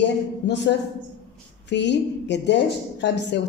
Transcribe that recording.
نصف في قديش؟ 5.